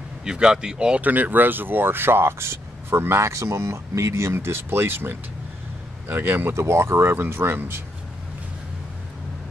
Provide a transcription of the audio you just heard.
You've got the alternate reservoir shocks for maximum medium displacement. And again, with the Walker Evans rims.